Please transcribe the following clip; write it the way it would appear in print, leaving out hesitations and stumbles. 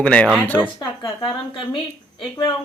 नाही आमचो. ॲड्रेस टाका, कारण का मी एक वेळ.